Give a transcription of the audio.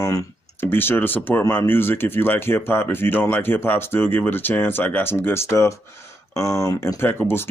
Be sure to support my music if you like hip hop. If you don't like hip hop, still give it a chance. I got some good stuff. Impeccable.